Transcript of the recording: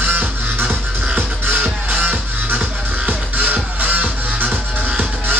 (no speech)